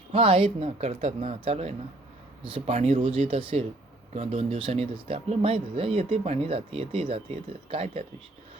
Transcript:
हां, आहेत ना, करतात ना, चालू आहे ना. जसं पाणी रोज येत असेल किंवा 2 दिवसांनी येत असेल, ते आपल्याला माहीत आहे, येते पाणी, जाते, येते जाते, येते, काय त्यात विषय.